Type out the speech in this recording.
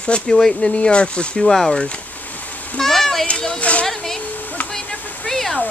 Left you waiting in ER for 2 hours. The one lady that was ahead of me was waiting there for 3 hours.